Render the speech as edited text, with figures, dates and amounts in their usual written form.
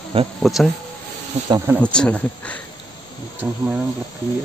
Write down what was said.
Hah? Uceng. Uceng. Uceng. Uceng semuanya mlebu.